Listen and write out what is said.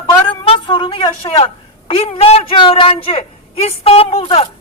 Barınma sorunu yaşayan binlerce öğrenci İstanbul'da.